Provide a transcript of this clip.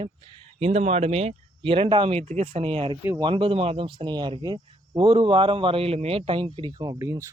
இந்த மாடுமே இரண்டாம் ஈத்துக்கு சினையாக இருக்குது. 9 மாதம் சினையாக இருக்குது. ஒரு வாரம் வரையிலுமே டைம் பிடிக்கும் அப்படின்னு.